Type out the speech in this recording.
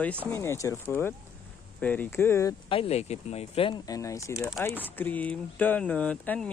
Miniature food. Very good. I like it, my friend. And I see the ice cream, donut, and.